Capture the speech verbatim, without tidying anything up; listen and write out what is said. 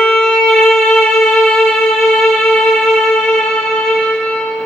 (no speech)